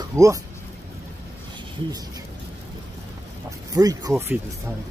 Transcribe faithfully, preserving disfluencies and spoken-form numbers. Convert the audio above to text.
Coffee. Jesus. A free coffee this time.